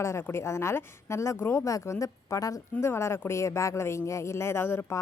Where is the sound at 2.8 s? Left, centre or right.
Left.